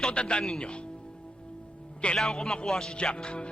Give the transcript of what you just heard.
Ito, tandaan ninyo. Kailangan ko makuha si Jack.